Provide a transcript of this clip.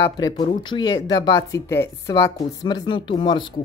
Preporučuje da bacite svaku smrznutu morsku.